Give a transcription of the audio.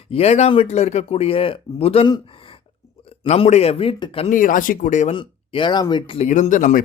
ஏழாம் வீட்டில் இருக்கக்கூடிய புதன் நம்முடைய வீட்டு கன்னி ராசிக்குடையவன் ஏழாம் வீட்டில் இருந்து நம்மை